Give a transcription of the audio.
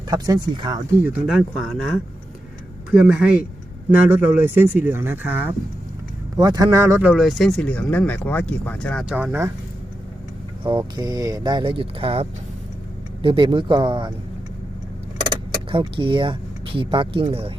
ทับเส้นสีขาวที่อยู่ทางด้านขวานะ เพื่อไม่ให้หน้ารถเราเลยเส้นสีเหลืองนะครับ เพราะว่าถ้าหน้ารถเราเลยเส้นสีเหลืองนั่นหมายความว่ากีดขวางจราจรนะ โอเค ได้แล้วหยุดครับ ดึงเบรกมือก่อน เข้าเกียร์ P parking เลย